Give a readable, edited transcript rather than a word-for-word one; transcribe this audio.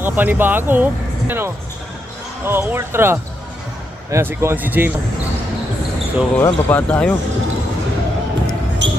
Mga panibago. Ano? Oh, Ultra. Ayan si Consi James. So, ayan, baba tayo.